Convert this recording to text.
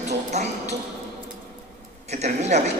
Tanto, que termina